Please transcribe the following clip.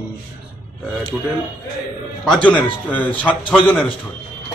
Total পাঁচজন arrest, ছয়জন arrest হয়।